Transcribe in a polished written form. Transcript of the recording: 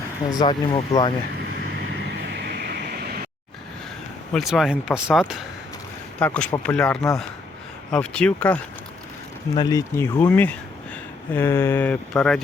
На задньому плані. Volkswagen Passat, також популярна автівка на літній гумі. Передні.